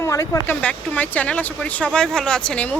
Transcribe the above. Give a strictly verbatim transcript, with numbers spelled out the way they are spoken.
আলাইকুম, welcome back to my channel. আশা করি সবাই ভালো আছেন। এই।